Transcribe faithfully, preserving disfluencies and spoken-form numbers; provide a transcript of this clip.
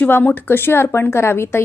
शिवामूठ कशी अर्पण करावी तर.